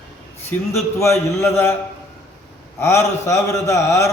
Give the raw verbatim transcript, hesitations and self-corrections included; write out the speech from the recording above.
ಸಿಂಧುತ್ವ ಇಲ್ಲದ ಆರು ಸಾವಿರದ ಆರು.